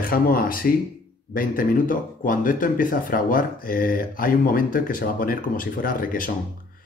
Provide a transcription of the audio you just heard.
Dejamos así 20 minutos. Cuando esto empieza a fraguar, hay un momento en que se va a poner como si fuera requesón.